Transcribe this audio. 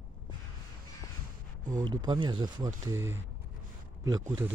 O după-amiază foarte plăcută.